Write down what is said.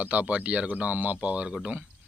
தாத்தா பாட்டியாக இருக்கட்டும், அம்மா அப்பாவாக இருக்கட்டும்.